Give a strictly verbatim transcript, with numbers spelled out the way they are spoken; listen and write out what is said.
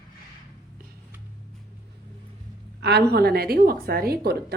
Arm whole అనేది ఒకసారి కొలుద్దాం.